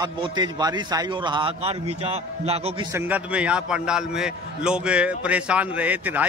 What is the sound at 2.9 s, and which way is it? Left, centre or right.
A man's voice, centre.